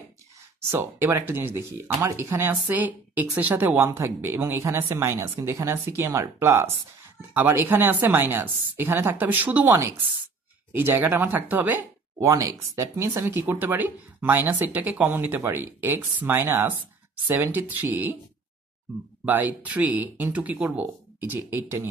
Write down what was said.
So এবার একটা জিনিস দেখি, আমার এখানে আছে এক্স এর সাথে ওয়ান থাকবে এবং এখানে আছে মাইনাস, কিন্তু এখানে আছে কি আমার প্লাস, আবার এখানে আছে মাইনাস, এখানে থাকতে হবে শুধু ওয়ান এক্স, এই জায়গাটা আমার থাকতে হবে one x. That means আমি কি করতে পারি, মাইনাস এইটটাকে কমন নিতে পারি, x minus 73 by 3 into কি করবো, এই যে এইটটা নিয়ে।